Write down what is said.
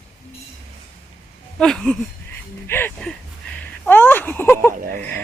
โอ้ ว่าแล้ว